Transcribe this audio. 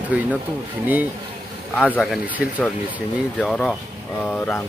Thwino tubuphini a jagani Silchar ni simi je oro rang.